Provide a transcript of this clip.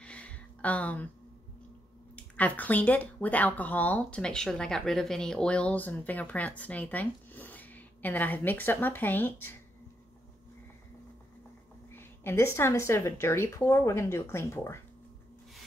I've cleaned it with alcohol to make sure that I got rid of any oils and fingerprints and anything. And then I have mixed up my paint. And this time, instead of a dirty pour, we're going to do a clean pour.